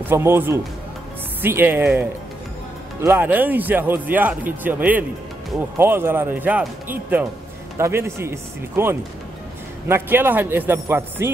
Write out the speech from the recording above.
O famoso laranja roseado, que a gente chama ele, o rosa alaranjado. Então, tá vendo esse silicone? Naquela SW45,